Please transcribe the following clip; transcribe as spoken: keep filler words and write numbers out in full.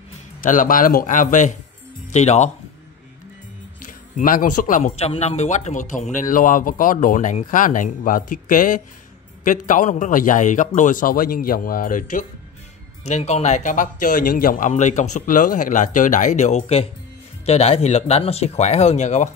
Đây là ba không một a vê chì đỏ, mang công suất là một trăm năm mươi oát trên một thùng nên loa có độ nặng khá nặng và thiết kế kết cấu nó cũng rất là dày, gấp đôi so với những dòng đời trước. Nên con này các bác chơi những dòng âm ly công suất lớn hoặc là chơi đẩy đều ok. Chơi đẩy thì lực đánh nó sẽ khỏe hơn nha các bác.